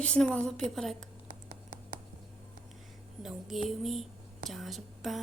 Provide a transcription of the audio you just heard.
Hepsini wallhop yaparak. Don't give me just.